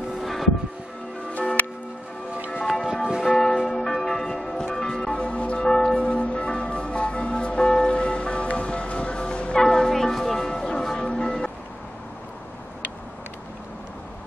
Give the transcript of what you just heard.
Tämä reitti.